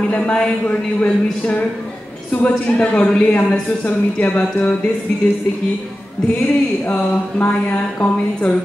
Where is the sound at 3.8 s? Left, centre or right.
Left.